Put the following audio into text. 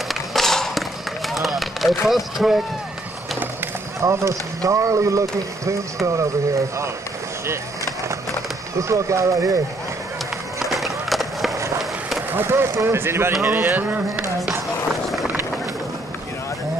A bust trick on this gnarly looking tombstone over here. Oh, shit. This little guy right here. I built this. Has anybody hit it yet?